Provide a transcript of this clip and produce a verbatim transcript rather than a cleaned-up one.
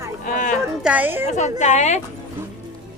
สนใจ สนใจ.